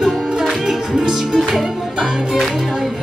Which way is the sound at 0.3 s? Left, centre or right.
Centre.